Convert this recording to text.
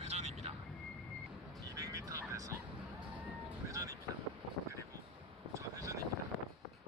회전입니다. 200m 앞에서 우회전입니다. 그리고 좌회전입니다.